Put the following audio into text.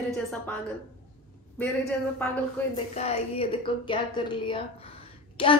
मेरे जैसा पागल कोई देखा है? ये देखो क्या कर लिया, क्या।